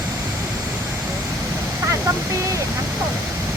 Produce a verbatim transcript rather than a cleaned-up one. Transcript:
ตาดจำปีน้ำตก